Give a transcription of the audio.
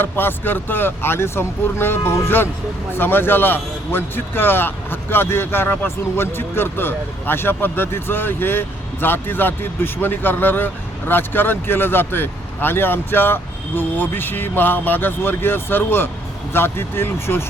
Pass करतं आणि संपूर्ण बहुजन समाजाला वंचित हक्क अधिकारापासून वंचित करतं. अशा पद्धतीचं हे जाती जाती दुश्मनी करणारं राजकारण केलं जातं आहे आणि आमच्या OBC मागासवर्गीय सर्व जातीतील शोषित.